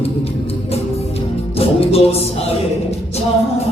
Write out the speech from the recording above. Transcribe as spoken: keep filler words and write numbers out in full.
통도사의 자.